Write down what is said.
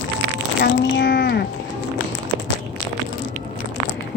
짱미야.